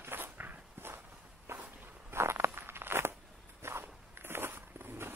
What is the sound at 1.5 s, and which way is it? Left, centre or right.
Walk, right.